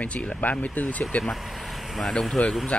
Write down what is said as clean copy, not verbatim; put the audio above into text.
Anh chị là 34 triệu tiền mặt và đồng thời cũng giảm.